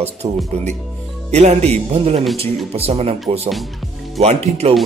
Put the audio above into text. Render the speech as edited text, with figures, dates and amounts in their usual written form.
వస్తూ ఉంటుంది. ఇలాంటి ఇబ్బందుల నుంచి ఉపశమనం కోసం వంటింట్లో.